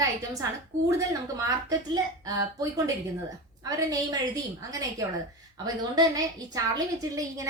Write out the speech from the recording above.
Items ആണ് കൂടുതൽ നമുക്ക് മാർക്കറ്റിൽ പോയിക്കൊണ്ടിരിക്കുന്നത്, അവരുടെ നെയിം എഴുതിയും അങ്ങനെയൊക്കെ ഉള്ളത്. അപ്പൊ ഇതുകൊണ്ട് തന്നെ ഈ ചാർലി വെച്ചിട്ടുള്ള ഇങ്ങനെ